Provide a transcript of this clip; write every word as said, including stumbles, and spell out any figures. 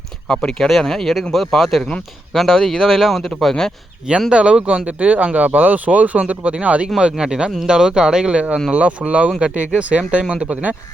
அப்படி கிடையாதுங்க. எடுக்கும்போது பார்த்து எடுக்கணும். ரெண்டாவது இதெல்லாம் வந்துட்டு பாருங்க, எந்த அளவுக்கு வந்துட்டு அங்கே அதாவது சோர்ஸ் வந்துட்டு பார்த்திங்கன்னா அதிகமாக இருக்குங்காட்டி தான் இந்த அளவுக்கு அடைகள் நல்லா ஃபுல்லாகவும் கட்டியிருக்கு. சேம் டைம் வந்து பார்த்திங்கன்னா.